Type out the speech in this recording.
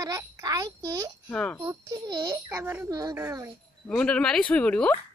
ଖାଇକି ଉଠିକି ତାପରେ ମୁଣ୍ଡରେ ମାରି। ମୁଣ୍ଡରେ ମାରି ଶୋଇପଡ଼ିବୁ।